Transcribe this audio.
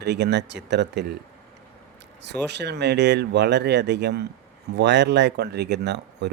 ഇരിക്കുന്ന ചിത്രത്തിൽ സോഷ്യൽ മീഡിയയിൽ വളരെയധികം വൈറലായിക്കൊണ്ടിരിക്കുന്ന ഒരു.